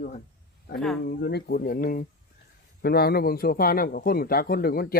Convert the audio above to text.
อยู่หั่นอันหนึงอยู่ในกุฏิเนี่ยอันหนึง เพิ่นว่าเพิ่นเบิ่งโซฟานำกับคนรู้จักคนลึงคนแจ